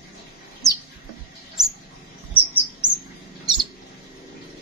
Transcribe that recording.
(no speech)